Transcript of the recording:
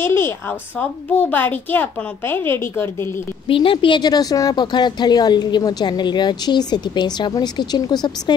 ଆଉ ସବୁ ବାଢ଼ିକି ଆପଣଙ୍କ ପାଇଁ ରେଡ଼ି କରିଦେଲି। ବିନା ପିଆଜ ରସୁଣ ପଖାଳ ଥାଳି ଅଲରେଡ଼ି ମୋ ଚ୍ୟାନେଲରେ ଅଛି, ସେଥିପାଇଁ ଶ୍ରାବଣୀସ୍ କିଚେନକୁ ସବସ୍କ୍ରାଇବ୍।